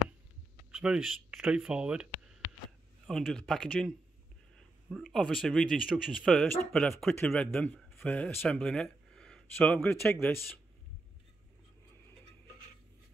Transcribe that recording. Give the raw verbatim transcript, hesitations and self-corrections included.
It's very straightforward. Undo the packaging. Obviously read the instructions first, but I've quickly read them for assembling it. So I'm going to take this.